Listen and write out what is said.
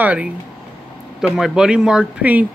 Body that my buddy Mark painted.